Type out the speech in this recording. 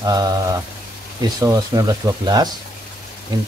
ISO 1912.